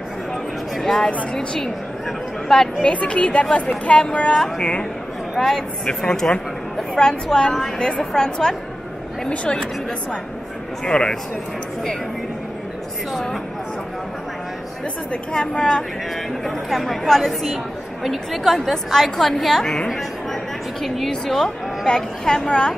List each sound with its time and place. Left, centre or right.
0.7 s a woman's voice: centre
2.0 s a sound: centre
2.8 s speech: left
5.3 s a woman's voice: centre
10.9 s a woman's voice: centre
15.3 s a woman's voice: centre
16.4 s a woman's voice: centre
21.8 s a woman's voice: centre